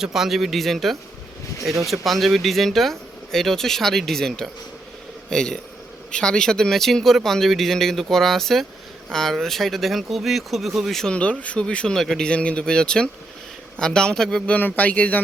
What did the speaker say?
পাঞ্জাবির ডিজাইনটা, এটা হচ্ছে পাঞ্জাবির ডিজাইনটা, এটা হচ্ছে শাড়ির ডিজাইনটা। এই যে শাড়ির সাথে ম্যাচিং করে পাঞ্জাবি ডিজাইনটা কিন্তু করা আছে। আর শাড়িটা দেখেন খুবই খুবই খুবই সুন্দর, খুবই সুন্দর একটা ডিজাইন কিন্তু পেয়ে যাচ্ছেন। আর দাম থাকবে একদম পাইকারি দাম।